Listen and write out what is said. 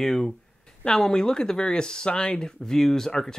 Now, when we look at the various side views,